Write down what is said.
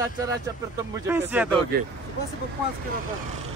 अच्छा अच्छा, फिर तुम मुझे पैसे दोगे। सुबह से बकवास कर रहा था।